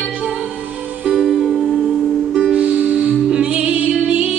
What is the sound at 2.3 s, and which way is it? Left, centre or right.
Music, right.